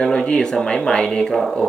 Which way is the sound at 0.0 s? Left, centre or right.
Centre.